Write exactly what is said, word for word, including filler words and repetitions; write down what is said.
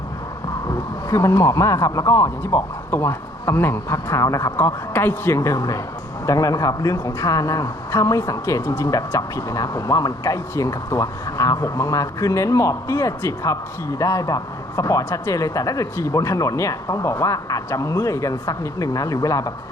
คือมันหมอบมากครับ แล้วก็อย่างที่บอกตัวตำแหน่งพักเท้านะครับ ก็ใกล้เคียงเดิมเลย ดังนั้นครับเรื่องของท่านั่ง ถ้าไม่สังเกตจริง ๆ แบบจับผิดเลยนะ ผมว่ามันใกล้เคียงกับตัว อาร์ หก มากๆ คือเน้นหมอบเตี้ยจิกครับ ขี่ได้แบบสปอร์ตชัดเจนเลย แต่ถ้าเกิดขี่บนถนนเนี่ยต้องบอกว่าอาจจะเมื่อยกันสักนิดหนึ่งนะ หรือเวลาแบบ